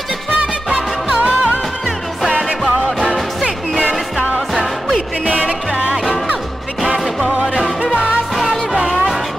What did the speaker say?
Trying to catch a ball, little Sally Water, sitting in the stalls, weeping and a crying. Oh, the glass of water, rise, Sally, rise.